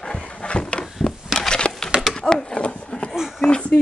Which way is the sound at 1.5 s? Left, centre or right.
Centre.